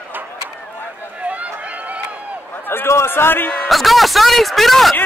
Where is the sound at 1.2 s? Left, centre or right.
Right.